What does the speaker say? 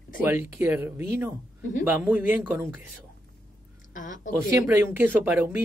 Cualquier vino va muy bien con un queso. Ah, O siempre hay un queso para un vino.